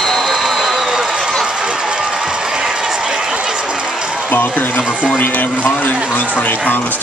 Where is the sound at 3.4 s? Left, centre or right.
Centre.